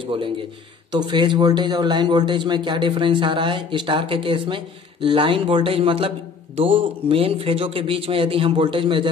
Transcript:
बोलेंगे। तो phase voltage और लाइन वोल्टेज में क्या डिफरेंस आ रहा है? स्टार के केस में लाइन वोल्टेज मतलब दो मेन फेजों के बीच में यदि हम वोल्टेज मेजर